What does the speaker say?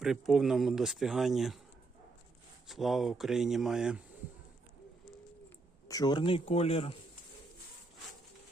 При повному достиганні "Слава Україні" має чорний колір.